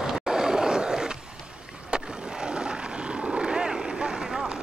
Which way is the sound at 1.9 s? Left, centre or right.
Right.